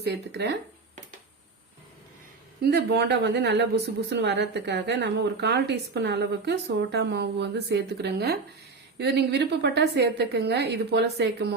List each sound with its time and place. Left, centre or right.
0.0 s a woman's voice: right
2.6 s a woman's voice: right